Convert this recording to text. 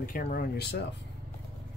The camera on yourself.